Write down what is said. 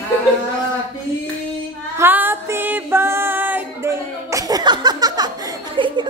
Happy birthday!